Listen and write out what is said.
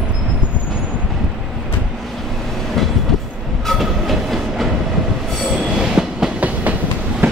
(no speech)